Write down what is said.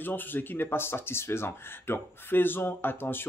Sur ce qui n'est pas satisfaisant. Donc, faisons attention.